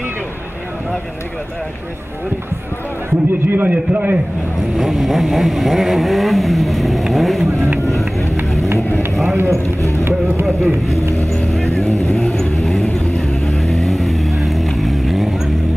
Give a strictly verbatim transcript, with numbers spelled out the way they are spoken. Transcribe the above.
Ubjeđivanje traje. Ajmo, ko uhvati.